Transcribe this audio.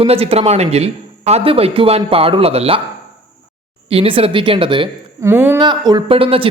ചിത്രമാണെങ്കിൽ അത് വയ്ക്കുവാൻ പാടുള്ളതല്ല. ഇനി ശ്രദ്ധിക്കേണ്ടത് മൂങ്ങ ഉൾപ്പെടുന്ന.